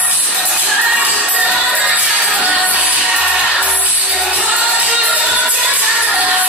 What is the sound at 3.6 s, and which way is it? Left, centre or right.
Music, right.